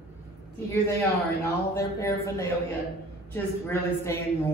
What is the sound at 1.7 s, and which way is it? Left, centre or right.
A man's voice, centre.